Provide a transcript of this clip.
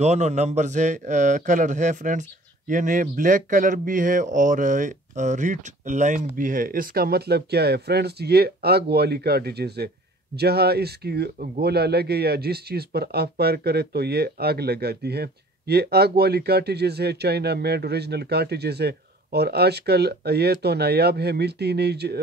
दोनों नंबर्स है, कलर है फ्रेंड्स, यानी ब्लैक कलर भी है और रेड लाइन भी है। इसका मतलब क्या है फ्रेंड्स, ये आग वाली कार्ट्रिजेस है, जहां इसकी गोला लगे या जिस चीज़ पर आप फायर करें तो ये आग लगाती है। ये आग वाली कार्ट्रिजेस है, China made original cartridges है और आजकल ये तो नायाब है, मिलती नहीं।